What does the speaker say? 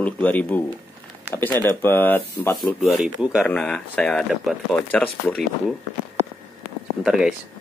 Tapi saya dapat 42.000 karena saya dapat voucher 10.000. Sebentar guys.